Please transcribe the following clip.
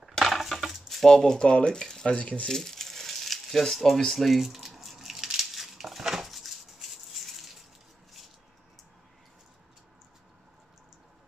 Bulb of garlic, as you can see. Just obviously.